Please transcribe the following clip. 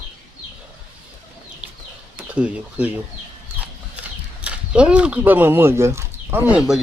คืออยู่ คืออยู่ เอ้ย คือบ่มืดๆ อยู่ อ๋อ มืดบ่